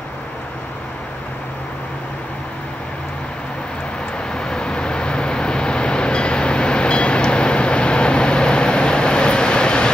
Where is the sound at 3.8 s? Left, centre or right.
Centre.